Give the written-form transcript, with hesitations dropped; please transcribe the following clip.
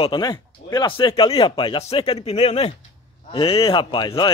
Né? Pela cerca ali, rapaz. A cerca de pneu, né? Ei, rapaz, olha.